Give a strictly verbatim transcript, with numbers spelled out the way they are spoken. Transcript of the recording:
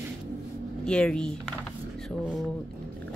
Yeri. So,